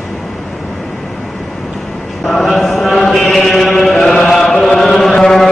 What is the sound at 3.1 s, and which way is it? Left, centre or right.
Chant, centre.